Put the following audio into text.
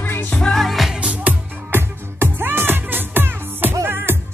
Reach for it. Time is passing by.